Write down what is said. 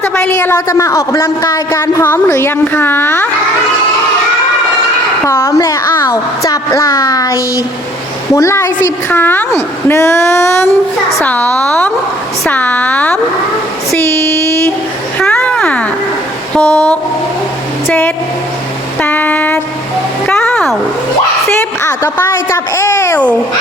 จะไปเรียนเราจะมาออกกำลังกายกันพร้อมหรือยังคะ พร้อมแล้วอ้าวจับไหล่ หมุนไหล่10 ครั้ง1 2 3 4 5 6 7 8 9 10อ่ะต่อไปจับเอว